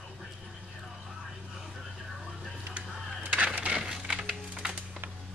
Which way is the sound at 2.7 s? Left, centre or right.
Right.